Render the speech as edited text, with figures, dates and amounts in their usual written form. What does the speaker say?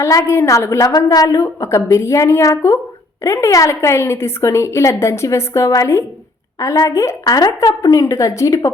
అలాగే 4 లవంగాలు, ఒక బిర్యానీ ఆకు, 2 యాలక్కాయలని తీసుకొని ఇలా దంచి వేసుకోవాలి. అలాగే అరకప్పు నిండుగా జీడిపప్పు.